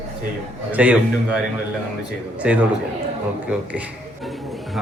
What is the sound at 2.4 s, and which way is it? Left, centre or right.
Speech, centre.